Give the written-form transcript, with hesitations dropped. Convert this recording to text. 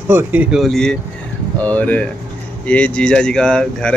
होगी बोलिए। और ये जीजा जी का घर।